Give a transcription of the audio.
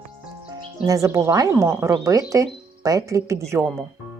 Не забуваємо робити петлі підйому.